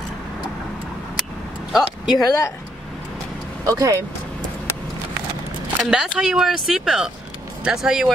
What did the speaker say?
Oh, you heard that? Okay. And that's how you wear a seatbelt. That's how you wear.